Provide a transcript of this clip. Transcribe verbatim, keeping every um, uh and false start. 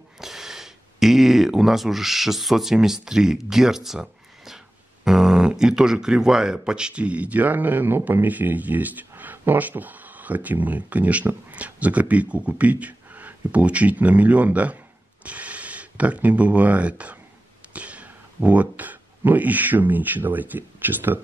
И у нас уже шестьсот семьдесят три герца. И тоже кривая почти идеальная, но помехи есть. Ну а что хотим мы? Конечно, за копейку купить и получить на миллион, да? Так не бывает. Вот. Ну, еще меньше давайте частоту.